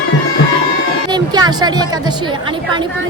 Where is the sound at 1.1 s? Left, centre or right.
Centre.